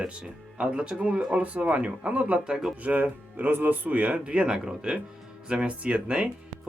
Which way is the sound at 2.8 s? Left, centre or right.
Right.